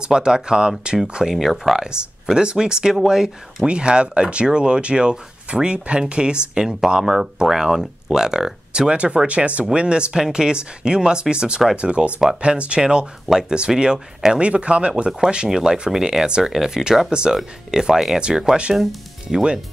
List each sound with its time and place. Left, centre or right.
0.0 s speech: right
1.3 s speech: centre
1.8 s speech: centre
3.6 s speech: right
13.3 s speech: centre
14.4 s speech: right
15.0 s speech: centre
19.2 s speech: right